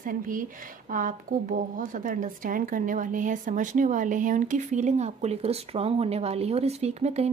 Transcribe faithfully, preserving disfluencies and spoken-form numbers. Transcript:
भी आपको बहुत ज़्यादा अंडरस्टैंड करने वाले हैं, समझने वाले हैं, उनकी फीलिंग आपको लेकर स्ट्रांग होने वाली है। और इस वीक में कहीं।